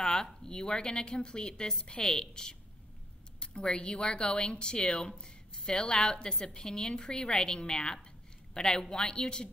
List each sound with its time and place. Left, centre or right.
0.0 s a woman's voice: centre